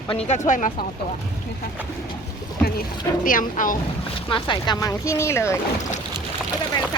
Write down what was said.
วันนี้ก็ช่วยมาสองตัวนะคะ อันนี้ค่ะเตรียมเอามาใส่กระมังที่นี่เลย ก็จะเป็น